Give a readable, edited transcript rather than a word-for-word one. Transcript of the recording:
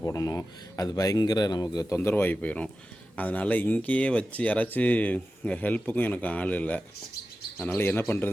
போடணும். அது பயங்கர நமக்கு தொந்தரவாகி போயிடும். அதனால் இங்கேயே வச்சு யாராச்சும் இங்கே ஹெல்ப்புக்கும் எனக்கு ஆள் இல்லை. அதனால் என்ன பண்ணுறது?